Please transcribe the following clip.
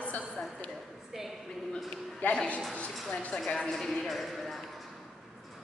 So sensitive. Stay. When he moved. Yeah, no, she flinched like I was gonna beat her for that.